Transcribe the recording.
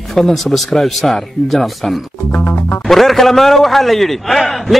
Fadlan subscribe saar channelkan. Wareer kalamaana waxaa la yidhi.